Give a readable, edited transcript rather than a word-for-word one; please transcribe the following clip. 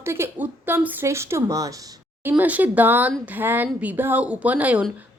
থেকে উত্তম শ্রেষ্ঠ মাস। এই মাসে দান, ধ্যান, বিবাহ, উপনয়ন।